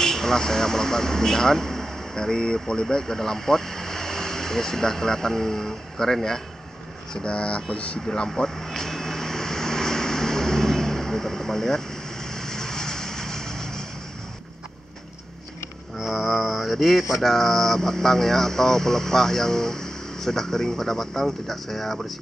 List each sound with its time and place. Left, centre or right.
0.0 s speech: centre
7.2 s speech: left
8.3 s vehicle: centre
16.0 s mantra: centre